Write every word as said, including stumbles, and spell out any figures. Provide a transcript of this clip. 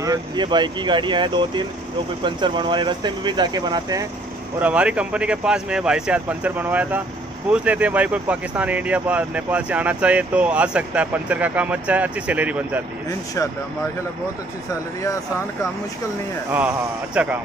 ये, ये भाई की गाड़ी है दो तीन, जो कोई पंचर बनवाने रास्ते में भी जाके बनाते हैं। और हमारी कंपनी के पास में भाई से आज पंचर बनवाया था। पूछ लेते हैं भाई, कोई पाकिस्तान, इंडिया, नेपाल से आना चाहिए तो आ सकता है। पंचर का काम अच्छा है, अच्छी सैलरी बन जाती है। इंशाअल्लाह, माशाअल्लाह बहुत अच्छी सैलरी है, आसान काम, मुश्किल नहीं है। हाँ हाँ, अच्छा काम।